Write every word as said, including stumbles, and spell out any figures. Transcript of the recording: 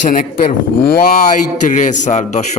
এক pair white racer দর্শক।